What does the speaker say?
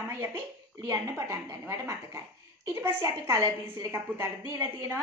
තමයි අපි ලියන්න පටන් ගන්නේ. ඔයාලට මතකයි. ඊට පස්සේ අපි කලර් පෙන්සිල් එකක් පුතාට දීලා තියෙනවා.